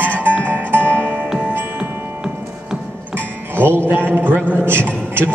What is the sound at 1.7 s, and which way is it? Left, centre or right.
Music, centre.